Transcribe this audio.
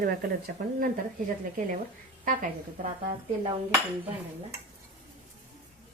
हिरव्या कलरच्या पण नंतर ह्याच्यातल्या केल्यावर टाकायच्या. तर आता तेल लावून घेते मी भांड्यांना.